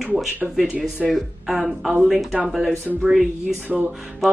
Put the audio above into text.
To watch a video, so I'll link down below some really useful